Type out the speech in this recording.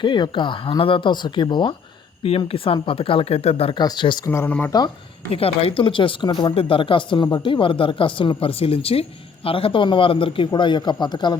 ఈ యొక్క అన్నదాత సుఖీభవ, పిఎం కిసాన్ పథకాలకైతే దరఖాస్తు చేసుకున్నారనమాట. ఇక రైతులు చేసుకున్నటువంటి దరఖాస్తులను బట్టి వారి దరఖాస్తులను పరిశీలించి అర్హత ఉన్న వారందరికీ కూడా ఈ యొక్క పథకాల.